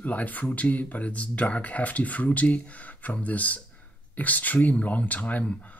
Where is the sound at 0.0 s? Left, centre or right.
Left.